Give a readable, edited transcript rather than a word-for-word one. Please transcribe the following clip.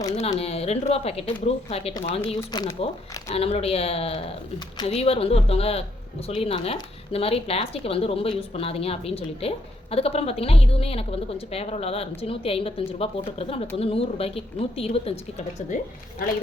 வந்து நான் 2 ரூபா packet Bru packet வாங்கி யூஸ் பண்ணப்போ நம்மளுடைய வியூவர் வந்து ஒருத்தவங்க சொல்லியிருந்தாங்க, இந்த மாதிரி பிளாஸ்டிக்கை வந்து ரொம்ப யூஸ் பண்ணாதீங்க அப்படின்னு சொல்லிட்டு. அதுக்கப்புறம் பார்த்திங்கன்னா இதுவுமே எனக்கு வந்து கொஞ்சம் ஃபேவரபுளாக தான் இருந்துச்சு. 155 ரூபா போட்டிருக்கிறது நம்மளுக்கு வந்து 100 ரூபாய்க்கு 125க்கு கிடச்சிது. அதனால்.